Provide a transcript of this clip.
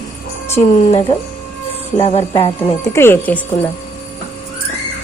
చిన్నగా flower pattern అయితే create చేసుకుందాం.